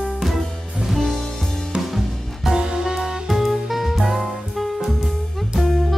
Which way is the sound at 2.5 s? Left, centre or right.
Centre.